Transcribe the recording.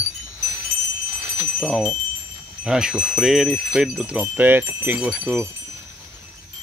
Então, Rancho Freire, Freire do Trompete, quem gostou.